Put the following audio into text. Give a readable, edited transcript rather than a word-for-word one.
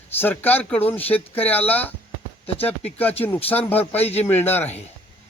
सरकारकडून शेतकऱ्याला त्याच्या पिकाची नुकसान भरपाई जी मिळणार आहे.